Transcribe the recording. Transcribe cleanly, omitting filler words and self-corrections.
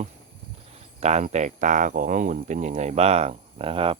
การแตกตาขององุ่นเป็นยังไงบ้างนะครับ